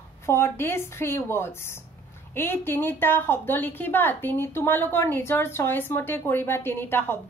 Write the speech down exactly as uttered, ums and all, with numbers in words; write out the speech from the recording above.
For these three words. এই তিনিটা শব্দ লিখিবা তিনি তোমালোকৰ নিজৰ চইচ মতে কৰিবা তিনিটা শব্দ।